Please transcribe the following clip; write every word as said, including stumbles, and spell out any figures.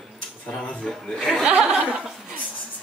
사랑하세요. 네.